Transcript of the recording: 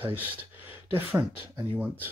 taste different and you want